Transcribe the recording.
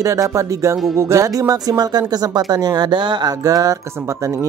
Tidak dapat diganggu gugat. Jadi maksimalkan kesempatan yang ada agar kesempatan ini